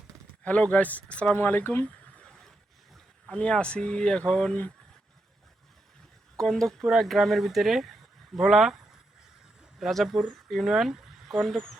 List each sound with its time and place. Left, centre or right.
0.4 s speech: left
6.3 s speech: centre
11.5 s speech: centre